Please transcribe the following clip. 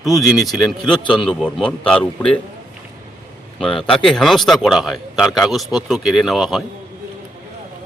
2 যিনি ছিলেন ক্ষীরোদচন্দ্র বর্মন, তার উপরে তাকে হেনস্থা করা হয়, তার কাগজপত্র কেড়ে নেওয়া হয়।